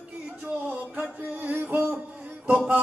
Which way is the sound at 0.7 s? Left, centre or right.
Right.